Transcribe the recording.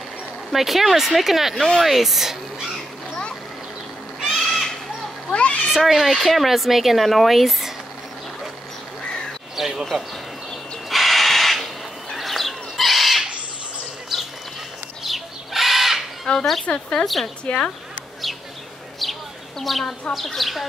My camera's making that noise. What? Sorry, my camera's making a noise. Hey, look up. Oh, that's a pheasant, yeah? The one on top is a pheasant.